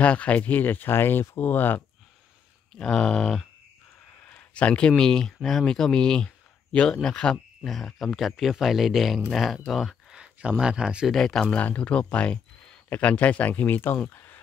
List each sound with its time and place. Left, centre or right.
0.0 s speech: left
2.7 s speech: centre
4.2 s speech: left; by 7.3 s centre
7.6 s speech: centre
10.1 s a sound: centre
10.6 s speech: centre
11.1 s speech: centre
11.5 s speech: left